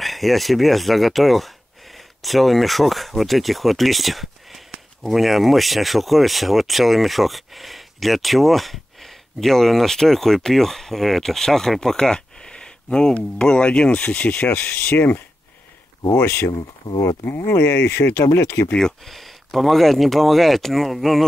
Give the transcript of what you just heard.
Я себе заготовил целый мешок вот этих вот листьев. У меня мощная шелковица, вот целый мешок. Для чего? Делаю настойку и пью это. Сахар пока, ну, был 11, сейчас 7, 8. Вот. Ну, я еще и таблетки пью. Помогает, не помогает, ну.